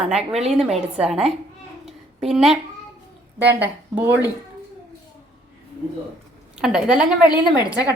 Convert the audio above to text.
വെളിയിൽ നിന്ന് മേടിച്ചതാണേ. പിന്നെ ഇതേണ്ടേ ബോളി കണ്ടോ, ഇതെല്ലാം ഞാൻ വെളിയിൽ നിന്ന് മേടിച്ച.